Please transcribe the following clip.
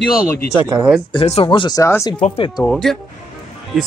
Bilo logično. Čekaj, recimo može se Asim popet ovdje i